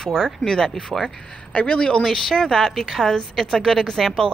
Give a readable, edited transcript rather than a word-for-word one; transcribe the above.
Knew that before. I really only share that because it's a good example.